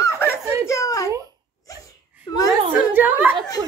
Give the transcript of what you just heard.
መንሱር ጀማል። መንሱር ጀማል።